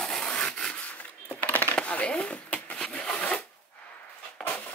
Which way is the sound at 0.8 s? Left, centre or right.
Left.